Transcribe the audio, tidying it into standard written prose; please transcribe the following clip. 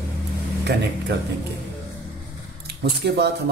Connect कर देंगे। उसके बाद हम।